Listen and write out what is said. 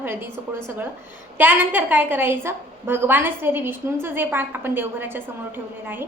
हळदीचं कुळं सगळं. त्यानंतर काय करायचं, भगवान श्री विष्णूंचं जे पान आपण देवघराच्या समोर ठेवलेलं आहे.